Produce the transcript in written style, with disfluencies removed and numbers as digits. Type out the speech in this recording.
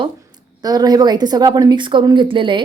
तर हे बघा, इथे सगळं आपण मिक्स करून घेतलेलं आहे.